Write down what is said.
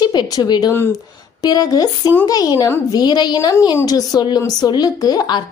பெற்றுவிடும். பிறகு சிங்க இனம் வீர இனம் என்று சொல்லும் சொல்லுக்கு